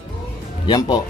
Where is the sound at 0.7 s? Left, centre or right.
Centre.